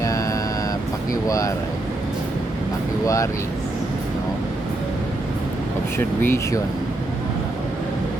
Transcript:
Pakiwari, no? Observation.